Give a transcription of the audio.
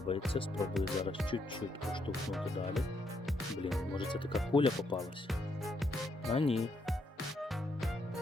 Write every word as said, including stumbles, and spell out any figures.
Спробую зараз чуть-чуть проштовхнути далі. Блін, може, це така куля попалась? А ні.